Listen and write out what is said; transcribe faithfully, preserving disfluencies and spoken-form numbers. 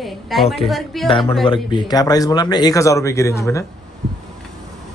Diamond work भी है। Diamond work भी है। क्या प्राइस बोला आपने? एक हजार रुपए की रेंज में ना?